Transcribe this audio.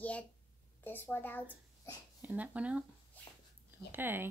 Get this one out. And that one out? Okay.